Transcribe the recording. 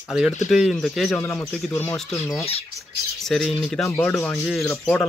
அதை எடுத்துகிட்டு இந்த கேஜை வந்து நம்ம தூக்கி தூரமாக வச்சுட்டு இருந்தோம். சரி, இன்றைக்கி தான் பேர்டு வாங்கி இதில் போடலாம்.